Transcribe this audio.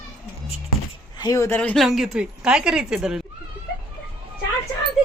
अयो, दरवाजा लावून घेतोय. काय करायचंय दरवाजा?